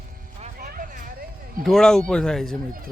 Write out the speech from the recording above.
ઢોળા ઉપર થાય છે મિત્રો.